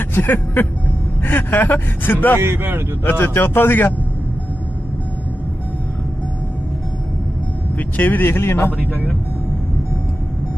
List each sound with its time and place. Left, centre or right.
0.0 s vehicle: left
1.2 s speech: left
2.4 s a man's voice: right
3.0 s speech: left
7.8 s speech: left
8.7 s speech: centre